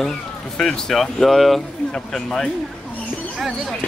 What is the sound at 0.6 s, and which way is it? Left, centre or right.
Speech, centre.